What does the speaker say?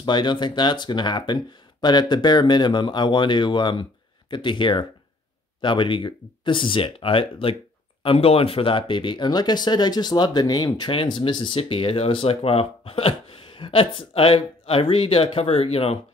But I don't think that's going to happen. But at the bare minimum, I want to get to here. That would be, this is it. I'm going for that, baby. And like I said, I just love the name Transmississippi. I was like, wow. That's, I read cover, you know,